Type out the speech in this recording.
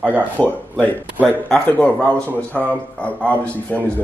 I got caught. Like after going viral so much time, obviously family's gonna.